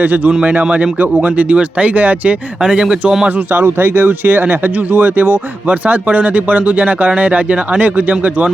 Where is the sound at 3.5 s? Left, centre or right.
Right.